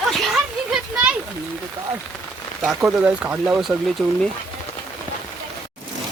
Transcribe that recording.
निघत नाही. आणि इथं काय दाखवतो गाईस, काढल्यावर सगळे चिवणी.